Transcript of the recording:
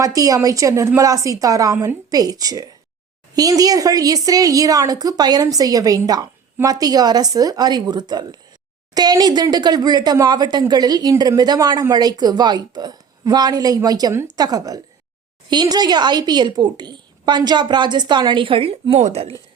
மத்திய அமைச்சர் நிர்மலா சீதாராமன் பேச்சு. இந்தியர்கள் இஸ்ரேல், ஈரானுக்கு பயணம் செய்ய வேண்டாம், மத்திய அரசு அறிவுறுத்தல். தேனி, திண்டுக்கல் உள்ளிட்ட மாவட்டங்களில் இன்று மிதமான மழைக்கு வாய்ப்பு, வானிலை மையம் தகவல். இன்றைய IPL போட்டி, பஞ்சாப் ராஜஸ்தான் அணிகள் மோதல்.